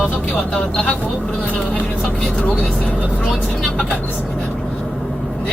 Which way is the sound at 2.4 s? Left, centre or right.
Left.